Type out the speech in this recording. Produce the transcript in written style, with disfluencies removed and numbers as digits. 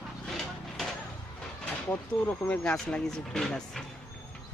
আর কত রকমের গাছ লাগিয়েছে, ফুল গাছ।